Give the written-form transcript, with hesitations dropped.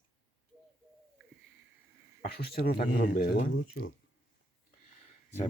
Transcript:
А що ж це воно так Ні, це не зробило? Лучок. Це